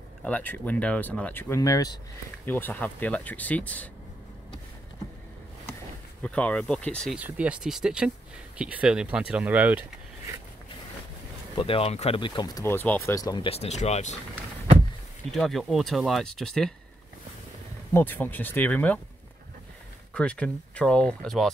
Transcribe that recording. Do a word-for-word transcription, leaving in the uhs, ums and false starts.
Electric windows and electric wing mirrors. You also have the electric seats, Recaro bucket seats with the S T stitching, keep you firmly planted on the road, but they are incredibly comfortable as well for those long distance drives. You do have your auto lights just here, multifunction steering wheel, cruise control, as well as